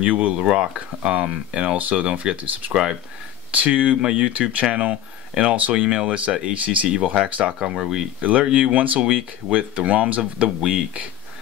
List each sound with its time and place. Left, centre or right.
0.0 s speech: right
0.4 s speech: right
1.8 s speech: right
2.0 s speech: right
2.7 s speech: centre
3.5 s speech: right
7.6 s speech: centre
8.2 s speech: right
10.6 s speech: right